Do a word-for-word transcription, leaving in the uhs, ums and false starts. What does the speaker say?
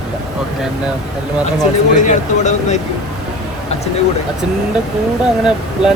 ഞാൻ അതിൽ മാത്രം അച്ഛന്റെ കൂടെ ഇനി അടുത്ത പടം എന്നായിരിക്കും? അച്ഛന്റെ കൂടെ? അച്ഛന്റെ കൂടെ അങ്ങനെ പ്ലാൻ.